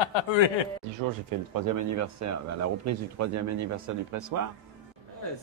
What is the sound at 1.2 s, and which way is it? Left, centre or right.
Speech, right.